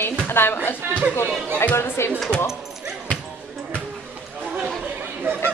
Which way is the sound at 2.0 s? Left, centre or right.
Left.